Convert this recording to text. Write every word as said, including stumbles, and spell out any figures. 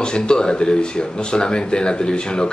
En toda la televisión, no solamente en la televisión local.